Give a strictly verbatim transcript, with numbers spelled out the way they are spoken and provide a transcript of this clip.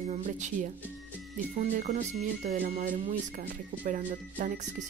Nombre Chía, difunde el conocimiento de la madre muisca, recuperando tan exquisito.